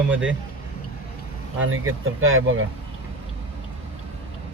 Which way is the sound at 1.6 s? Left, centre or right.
Right.